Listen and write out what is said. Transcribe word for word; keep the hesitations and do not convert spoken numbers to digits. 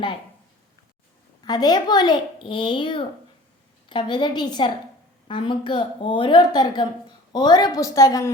അതേപോലെ A U Kavitha teacher നമുക്ക് ഓരോരുത്തർക്കും ഓരോ പുസ്തകങ്ങൾ.